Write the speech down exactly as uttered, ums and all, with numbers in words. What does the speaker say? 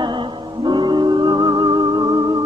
You.